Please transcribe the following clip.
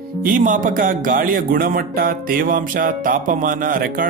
ಈ ಮಾಪಕ ಗಾಳಿಯ ಗುಣಮಟ್ಟ, ತೇವಾಂಶ, ತಾಪಮಾನ ರೆಕಾರ್ಡ್.